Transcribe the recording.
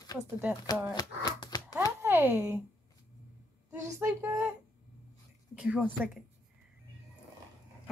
What's the death card? Hey! Did you sleep good? Give me 1 second.